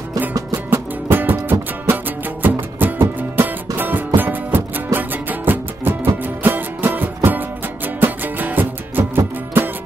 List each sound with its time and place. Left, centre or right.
0.7 s music: right